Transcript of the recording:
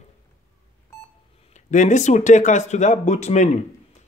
Then this will take us to the boot menu.